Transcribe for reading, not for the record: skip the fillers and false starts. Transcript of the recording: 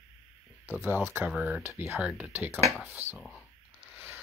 the valve cover to be hard to take off. So.